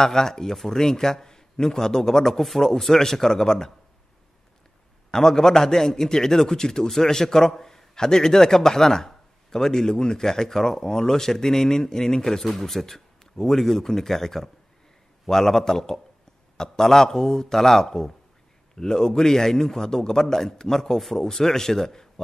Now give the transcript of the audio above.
Iyo furiinka ninku hadduu gabadha ku furo uu soo cesho karo gabadha, ama gabadha hadday intay ciddada ku jirto uu soo cesho karo, hadday ciddada ka baxdana gabadhii lagu nikaaxi karo oon loo shardinaynin inay nin kale soo guursato oo weligeedu ku nikaaxi karo. Waa laba dalqo. Aalaaqu talaaqu la ogol yahay ninku hadduu gabadha markuu furo uu soo ceshado.